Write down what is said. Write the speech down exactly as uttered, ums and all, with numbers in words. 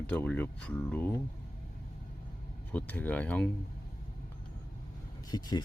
BMW 블루 보테가형 키키.